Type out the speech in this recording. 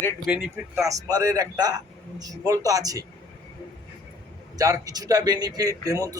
Direct benefit ট্রান্সফারের একটা সুফল তো আছে, যার কিছুটা বেনিফিট হেমন্ত।